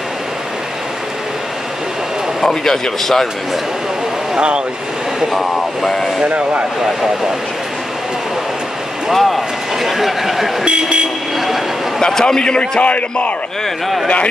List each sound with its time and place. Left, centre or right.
2.4 s speech: centre
5.3 s speech: centre
6.2 s speech: right
9.1 s speech: centre
10.6 s speech: right
11.3 s a sound: centre
12.0 s a man's voice: centre
12.4 s a man's voice: left
12.8 s a man's voice: left